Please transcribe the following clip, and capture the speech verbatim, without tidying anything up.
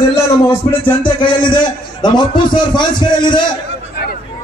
ಎಲ್ಲ ನಮ್ಮ ಹಾಸ್ಪಿಟಲ್ ಜನತೆ ಕೈಯಲ್ಲಿದೆ, ನಮ್ಮ ಅಪ್ಪು ಸರ್ ಫ್ಯಾನ್ಸ್ ಕೈಯಲ್ಲಿದೆ.